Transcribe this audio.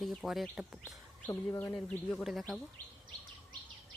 পরে একটা সবজি বাগানের ভিডিও করে দেখাবো।